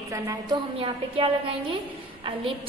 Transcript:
करना है। तो हम यहाँ पे क्या लगाएंगे,